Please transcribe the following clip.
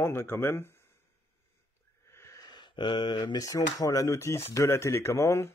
Quand même. Mais si on prend la notice de la télécommande,